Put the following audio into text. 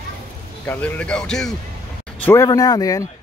Got a little to go too. So every now and then,